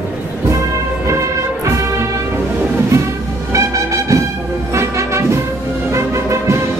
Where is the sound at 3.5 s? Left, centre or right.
Right.